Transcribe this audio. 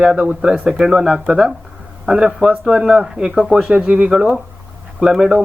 ಸರಿಯಾದ ಉತ್ತರ second one ಆಗ್ತದ. ಅಂದರೆ ಫಸ್ಟ್ ಒನ್ ಏಕಕೋಶ ಜೀವಿಗಳು ಕ್ಲಮೆಡೋ.